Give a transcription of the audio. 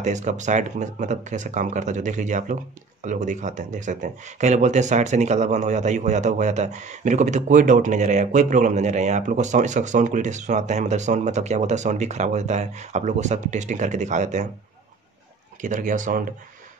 हैं इसका साइड में मतलब कैसे काम करता है, जो देख लीजिए आप लोग को दिखाते हैं, देख सकते हैं। कई लोग बोलते हैं साइड से निकलना बंद हो जाता है, ये हो जाता है, वो हो जाता है। मेरे को अभी तो कोई डाउट नहीं आ रहा है, कोई प्रॉब्लम नहीं आ रही है। आप लोग को साउंड, इसका साउंड क्वालिटी सुनाते हैं, मतलब साउंड मतलब क्या बोलता है, साउंड भी ख़राब हो जाता है। आप लोग को सब टेस्टिंग करके दिखा देते हैं। किधर गया साउंड।